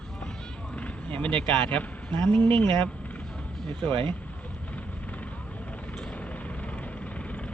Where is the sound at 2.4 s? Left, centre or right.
Left.